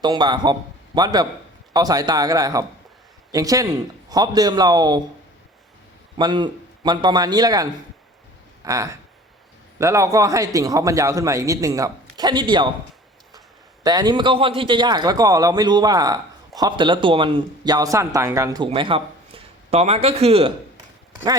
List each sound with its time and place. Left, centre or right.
0.0 s a man's voice: centre
6.1 s a man's voice: centre
13.8 s a man's voice: centre